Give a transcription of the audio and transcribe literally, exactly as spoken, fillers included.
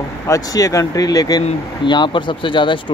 अच्छी है कंट्री, लेकिन यहाँ पर सबसे ज़्यादा।